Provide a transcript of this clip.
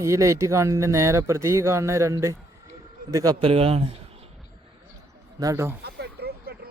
ഈ ലൈറ്റ് കാണുന്നതിന്റെ നേരെ അപ്പുറത്ത് ഈ കാണുന്ന രണ്ട് ഇത് കപ്പലുകളാണ്. ഇതാട്ടോ.